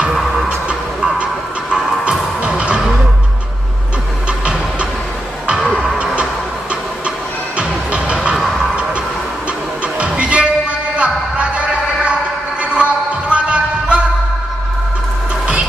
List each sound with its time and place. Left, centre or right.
0.1 s music: centre
1.1 s music: centre
4.3 s a sound: right
5.6 s music: centre
7.5 s music: right
8.4 s music: centre
9.9 s music: right